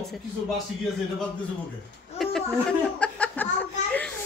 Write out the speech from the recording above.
কিছু বাসি গিয়েছে, এটা বাদ দিয়েছো ওকে।